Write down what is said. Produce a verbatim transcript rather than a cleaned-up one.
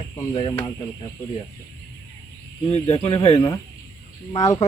কোন জায়গায় মাল টাল খায় পড়ে আছে। তুমি দেখো নি ভাই না? মাল।